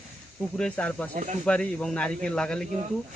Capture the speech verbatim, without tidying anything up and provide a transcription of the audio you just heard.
পুকুরের চারপাশে সুপারি এবং নারিকেল লাগালে কিন্তু।